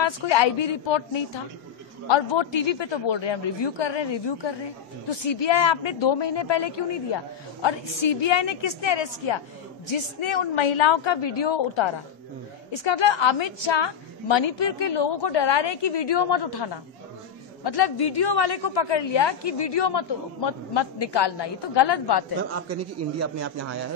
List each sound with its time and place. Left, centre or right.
0.0 s a woman's voice: left
22.5 s a man's voice: right